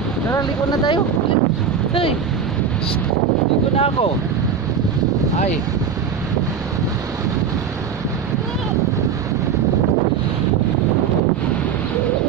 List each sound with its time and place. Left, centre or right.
0.4 s speech: left